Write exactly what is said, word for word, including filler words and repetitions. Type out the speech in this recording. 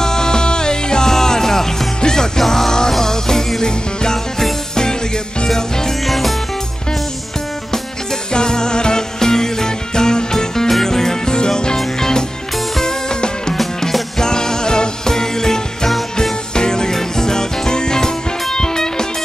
He's a God of healing, God revealing himself to you. He's a God of healing, God revealing himself to you. He's a God of healing, God revealing himself to you.